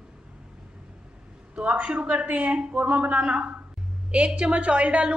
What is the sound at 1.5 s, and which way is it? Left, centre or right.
A woman's voice, right.